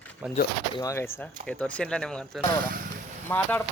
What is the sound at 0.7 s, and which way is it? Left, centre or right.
Speech, centre.